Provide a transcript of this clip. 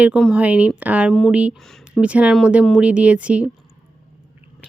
এরকম হয়নি। আর মুড়ি, বিছানার মধ্যে মুড়ি দিয়েছি।